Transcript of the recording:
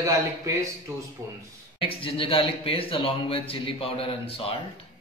Garlic paste 2 spoons. Mix ginger garlic paste along with chili powder and salt.